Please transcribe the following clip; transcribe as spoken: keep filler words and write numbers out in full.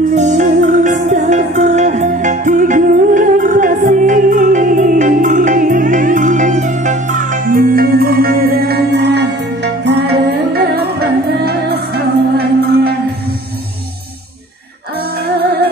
Nestapa di gurun pasir, merana karena panas hawanya.